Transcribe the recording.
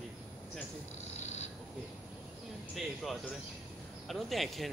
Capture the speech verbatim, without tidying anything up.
Then I say, okay. Mm. Then April I told them, I don't think I can.